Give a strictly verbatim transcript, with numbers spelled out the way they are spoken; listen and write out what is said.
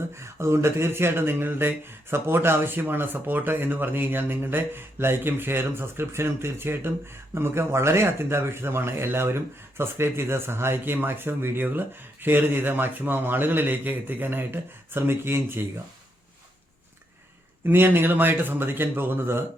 അതുകൊണ്ട് തീർച്ചയായിട്ടും നിങ്ങളുടെ സപ്പോർട്ട് ആവശ്യമാണ്. സപ്പോർട്ട് എന്ന് പറഞ്ഞു കഴിഞ്ഞാൽ നിങ്ങളുടെ ലൈക്കും ഷെയറും സബ്സ്ക്രിപ്ഷനും തീർച്ചയായിട്ടും നമുക്ക് വളരെ അത്യന്താപേക്ഷിതമാണ്. എല്ലാവരും സബ്സ്ക്രൈബ് ചെയ്ത് സഹായിക്കുകയും മാക്സിമം വീഡിയോകൾ ഷെയർ ചെയ്ത് മാക്സിമം ആളുകളിലേക്ക് എത്തിക്കാനായിട്ട് ശ്രമിക്കുകയും ചെയ്യുക. ഇന്ന് ഞാൻ നിങ്ങളുമായിട്ട് സംവദിക്കാൻ പോകുന്നത്